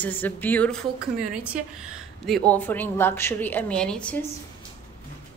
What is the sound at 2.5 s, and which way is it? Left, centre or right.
A woman's voice, centre.